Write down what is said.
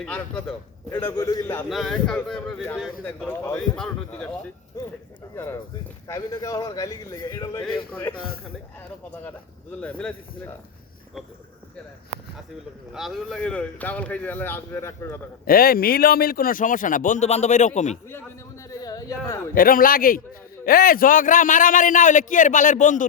আরেকটা দাও। এটা কইলো কি লাভ? না, এক কালটাই আমরা রেডি একদম এই 12টার দিকে আসছি। খাবি না আমার গালি কি লেগে এটা লাগে। এই ঘন্টা খানেক। আরো কথা কাটা। বুঝলে, মিলাই দিচ্ছি, মিলাই। ওকে। আসিবুল লাগে ডাবল খাইছে, আসবে রাখ করে কথা। এই মিল অমিল কোনো সমস্যা না, বন্ধু বান্ধব এরকমই, এরকম লাগেই। এই ঝগড়া মারামারি না হইলে কি এর বালের বন্ধু।